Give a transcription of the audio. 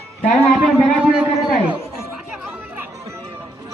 कारण आपण बराच वेळ करत आहे.